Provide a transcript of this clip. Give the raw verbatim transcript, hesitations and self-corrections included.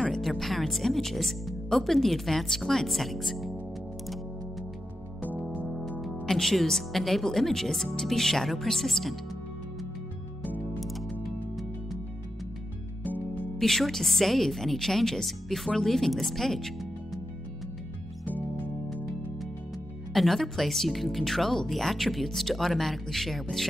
Their parents' images, open the Advanced Client Settings and choose Enable Images to be Shadow Persistent. Be sure to save any changes before leaving this page. Another place you can control the attributes to automatically share with